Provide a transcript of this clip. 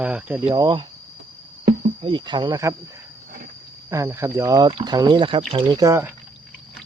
แต่เดี๋ยว เอาอีกถังนะครับ นะครับ เดี๋ยวถังนี้นะครับถังนี้ก็